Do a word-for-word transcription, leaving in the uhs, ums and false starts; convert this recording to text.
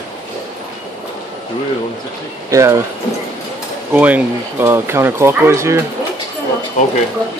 Really one sixty? Yeah. Going uh, counterclockwise here. Okay.